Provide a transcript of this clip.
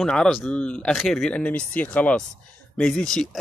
المنعرج الأخير ديال ان ميسي خلاص ما يزيدش.